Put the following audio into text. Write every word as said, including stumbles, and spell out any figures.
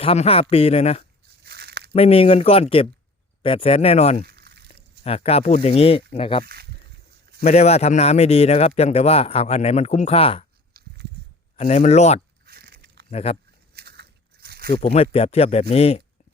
ทำห้าปีเลยนะ ไม่มีเงินก้อนเก็บแปดแสนแน่นอน อ่ะกล้าพูดอย่างนี้นะครับ ไม่ได้ว่าทำนาไม่ดีนะครับเพียงแต่ว่าเอาอันไหนมันคุ้มค่า อันไหนมันรอด นะครับ คือผมให้เปรียบเทียบแบบนี้